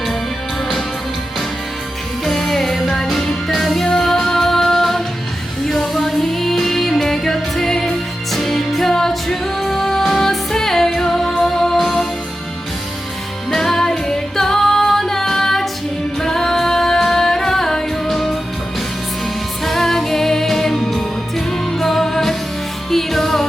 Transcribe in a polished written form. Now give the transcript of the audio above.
그대만 있다면 영원히 내 곁을 지켜주세요. 나를 떠나지 말아요. 세상의 모든 걸 잃어.